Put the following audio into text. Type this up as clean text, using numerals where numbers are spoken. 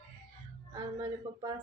आणि माझे पप्पा.